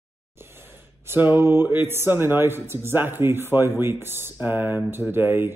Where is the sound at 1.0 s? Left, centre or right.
Right.